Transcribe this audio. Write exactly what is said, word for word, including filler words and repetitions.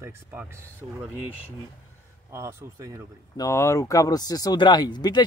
Tex Pax jsou levnější a jsou stejně dobrý. No, ruka prostě jsou drahý. Zbytečně.